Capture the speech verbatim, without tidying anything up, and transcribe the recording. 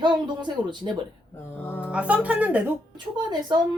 형 동생으로 지내버려요. 아, 썸 탔는데도? 초반에 썸.